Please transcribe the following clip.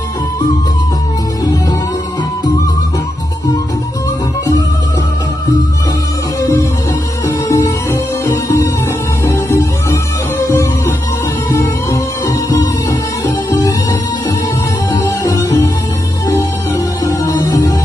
(no speech)